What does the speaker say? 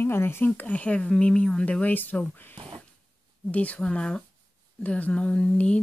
And I think I have Mimeyou on the way, so this one there's no need.